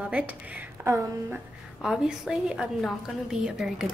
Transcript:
Love it. Obviously, I'm not gonna be a very good